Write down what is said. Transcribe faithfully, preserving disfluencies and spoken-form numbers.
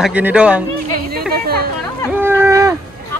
Gini doang.